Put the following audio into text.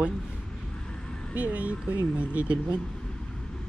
Where are you going, my little one?